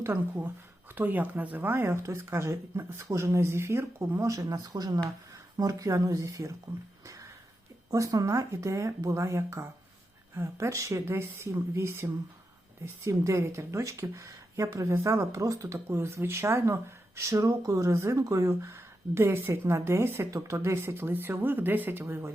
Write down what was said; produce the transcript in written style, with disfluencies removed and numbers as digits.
Сутанку, хто як називає, хтось каже, схоже на зефірку, може, схоже на морквяну зефірку. Основна ідея була яка? Перші десь 7-8, десь 7-9 рядочків я пров'язала просто такою звичайно широкою резинкою 10 на 10, тобто 10 лицьових, 10 виворітних.